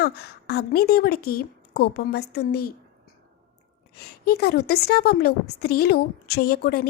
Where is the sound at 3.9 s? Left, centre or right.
Left.